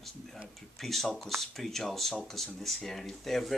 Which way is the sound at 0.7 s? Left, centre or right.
Centre.